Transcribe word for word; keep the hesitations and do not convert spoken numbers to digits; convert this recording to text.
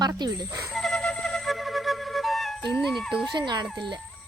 പറത്തി വിട്. ഇന്നിനി ട്യൂഷൻ കാണത്തില്ല.